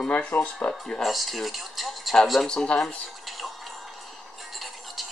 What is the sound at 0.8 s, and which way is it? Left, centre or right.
Speech, centre.